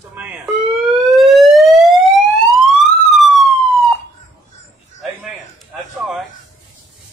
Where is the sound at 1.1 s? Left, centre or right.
Centre.